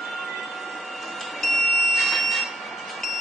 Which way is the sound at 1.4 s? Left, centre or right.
Centre.